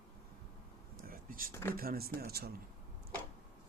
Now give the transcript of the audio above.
Evet, bir tanesini açalım.